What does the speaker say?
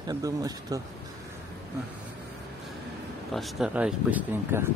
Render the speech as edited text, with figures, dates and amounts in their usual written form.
Я думаю, что постараюсь быстренько.